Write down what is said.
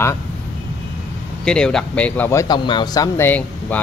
Cái điều đặc biệt là với tông màu xám đen và.